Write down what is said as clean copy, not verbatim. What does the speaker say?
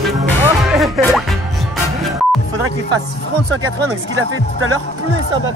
Il faudrait qu'il fasse front 180, donc ce qu'il a fait tout à l'heure, plus un back.